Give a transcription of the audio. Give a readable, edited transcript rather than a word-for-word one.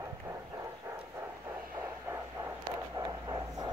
(no speech)